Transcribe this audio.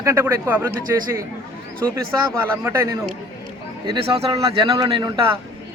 కంటే కూడా ఎక్కువ అభివృద్ధి చేసి చూపిస్తా. వాళ్ళమ్మటే నేను ఎన్ని సంవత్సరాలు నా జనంలో నేను ఉంటా.